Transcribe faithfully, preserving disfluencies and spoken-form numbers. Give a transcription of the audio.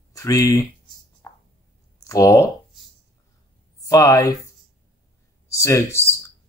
three, four, five, six.